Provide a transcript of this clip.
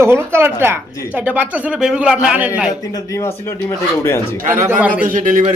হলুদ কালারটা। জি। চারটা বাচ্চা ছিল, বেবিগুলো আপনি আনেন নাই। তিনটা ডিম আছিল, ডিমের থেকে উঠে আনছি। নিতে পারবেন। বাংলাদেশে ডেলিভারি।